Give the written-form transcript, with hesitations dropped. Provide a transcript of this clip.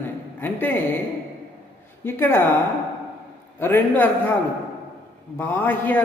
అంటే ఇక్కడ రెండు అర్థాలు. బాహ్య.